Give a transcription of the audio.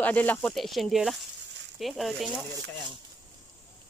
Adalah protection dia lah. Okay, kalau tengok. Dekat yang.